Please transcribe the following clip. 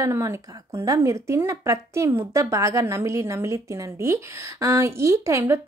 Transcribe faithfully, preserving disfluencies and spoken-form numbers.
అని కాకుండా మీరు తిన్న ప్రతి ముద్ద బాగా నమిలి నమిలి తినండి. ఈ టైంలో.